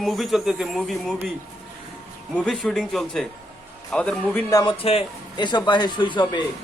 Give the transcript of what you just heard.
Movie চলতেছে, মুভির shooting চলছে। আমাদের মুভির নাম হচ্ছে এসব বাহে শৈশবে।